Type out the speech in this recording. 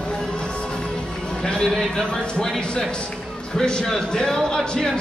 Candidate number 26, Krisha Del Atienza.